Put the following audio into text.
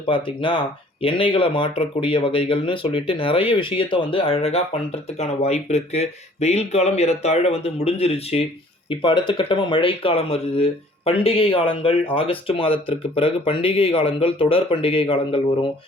பார்த்திங்கன்னா எண்ணெய்களை மாற்றக்கூடிய வகைகள்னு சொல்லிட்டு நிறைய விஷயத்தை வந்து அழகாக பண்ணுறதுக்கான வாய்ப்பு இருக்குது. வெயில் காலம் ஏறத்தாழ வந்து முடிஞ்சிருச்சு. இப்போ அடுத்த கட்டமாக மழைக்காலம் வருது. பண்டிகை காலங்கள் ஆகஸ்ட் மாதத்திற்கு பிறகு பண்டிகை காலங்கள், தொடர் பண்டிகை காலங்கள் வரும்.